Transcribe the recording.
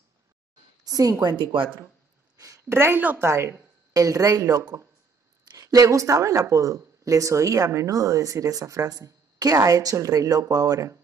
54. Rey Lothair, el rey loco. Le gustaba el apodo, les oía a menudo decir esa frase. ¿Qué ha hecho el rey loco ahora?